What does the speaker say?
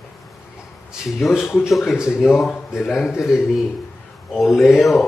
Si yo escucho que el Señor delante de mí, o leo